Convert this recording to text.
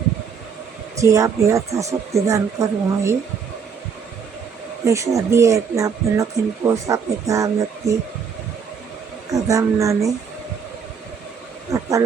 જે આપણી યથાશક્તિ દાન કરવું હોય એ પૈસા દે એટલે આપણે લખીને પોસ્ટ આપે કે આ વ્યક્તિ આ ગામનાને. આ.